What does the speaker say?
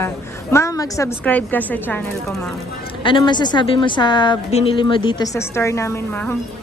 Ma'am, mag-subscribe ka sa channel ko, ma'am. Ano masasabi mo sa binili mo dito sa store namin, ma'am?